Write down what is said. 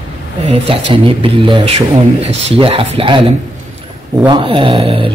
تعتني بالشؤون السياحة في العالم.